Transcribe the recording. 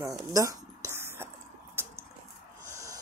Да.